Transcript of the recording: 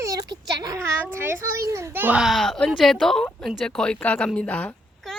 이렇게 짜라락 잘 서 있는데. 와, 언제도 이제 거의 까갑니다.